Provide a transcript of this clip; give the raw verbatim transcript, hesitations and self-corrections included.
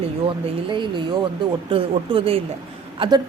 அந்த இலையிலையோ வந்து ஒட்டு ஒட்டுவதே இல்லை. அதன்.